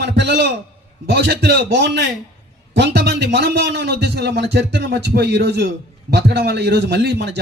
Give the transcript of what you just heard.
మన పిల్లలు భవిష్యత్తులో బాగున్నాయి. కొంతమంది మనం బాగున్నాం అన్న ఉద్దేశంలో మన చరిత్రను మర్చిపోయి ఈరోజు బతకడం వల్ల ఈరోజు మళ్ళీ మన.